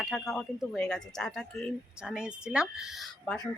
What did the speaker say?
চাটা খাওয়া কিন্তু হয়ে গেছে। চাটা খেয়ে চানে এসেছিলাম, বাসন।